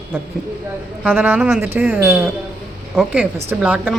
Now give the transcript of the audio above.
அதனால் வந்துட்டு okay, first black.